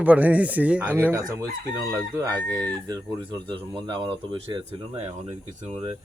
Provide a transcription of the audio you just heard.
নিয়েছি। আগে কাঁচামরিচ কিনন লাগতো, আগে এদের পরিচর্যা সম্বন্ধে আমার অত বেশি ছিল না। এখন এই কিছু।